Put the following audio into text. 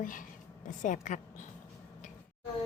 แต่แซ่บคัก